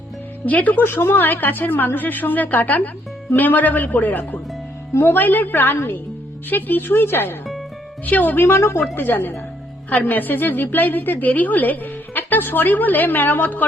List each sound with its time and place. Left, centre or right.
0.4 s a woman's voice: left
9.0 s a woman's voice: left